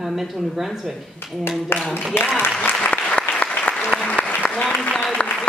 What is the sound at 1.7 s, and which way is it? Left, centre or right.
Speech, left.